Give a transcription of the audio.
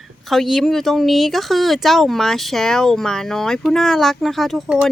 เขายิ้มอยู่ตรงนี้ก็คือเจ้ามาเชลหมาน้อยผู้น่ารักนะคะทุกคน